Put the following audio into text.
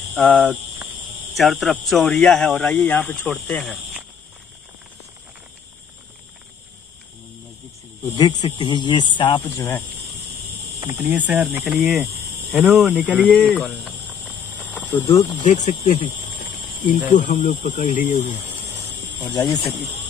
चारों तरफ चौरिया है और आइए यहाँ पे छोड़ते हैं। तो देख सकते हैं ये सांप जो है, निकलिए सर निकलिए, हेलो निकलिए। तो देख सकते हैं इनको हम लोग पकड़ लिए हुए हैं। और जाइए सर।